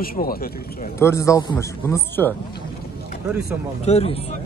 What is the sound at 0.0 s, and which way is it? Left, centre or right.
Speech, left.